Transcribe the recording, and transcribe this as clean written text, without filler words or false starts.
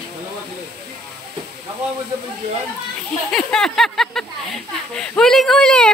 Nakuha mo sa video yun? Huling-huli!